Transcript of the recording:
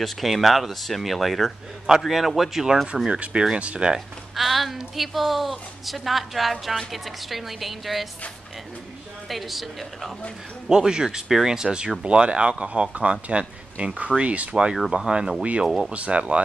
Just came out of the simulator. Audrianna, what did you learn from your experience today? People should not drive drunk. It's extremely dangerous, and they just shouldn't do it at all. What was your experience as your blood alcohol content increased while you were behind the wheel? What was that like?